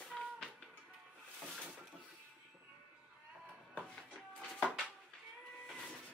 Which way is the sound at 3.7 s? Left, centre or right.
Centre.